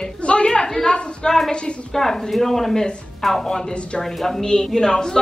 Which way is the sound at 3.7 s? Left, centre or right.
Left.